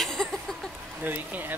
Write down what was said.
No, you can't have.